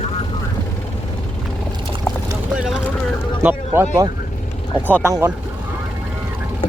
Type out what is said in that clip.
นบปล่อยปล่อย เอาข้อตั้งก่อน